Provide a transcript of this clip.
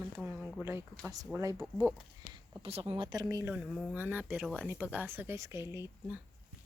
Itong mga gulay ko kaso walay bubo. Tapos akong watermelon namunga na pero wa ni pag-asa, guys, kay late na.